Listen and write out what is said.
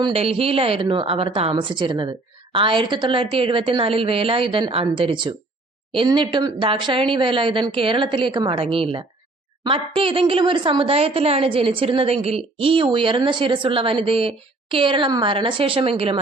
ഡൽഹിയിലായിരുന്നു അവർ താമസിച്ചിരുന്നത്. 1974 വേലായുധൻ അന്തരിച്ചു. എന്നിട്ടും ദാക്ഷായണി വേലായുധൻ കേരളത്തിലേക്ക് മടങ്ങിയില്ല. മറ്റേതെങ്കിലും ഒരു സമുദായത്തിലാണ് ജനിച്ചിരുന്നതെങ്കിൽ ഈ ഉയർന്ന ശിരസുള്ള വനിതയെ കേരളം മരണശേഷമെങ്കിലും